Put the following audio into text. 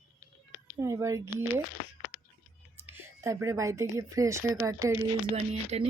এবার গিয়ে তারপরে বাড়িতে গিয়ে ফ্রেশ হয়ে কয়েকটা রিলস বানিয়ে টানিয়ে।